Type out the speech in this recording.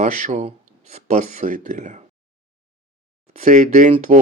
Нашого Спасителя. В цей день Твого.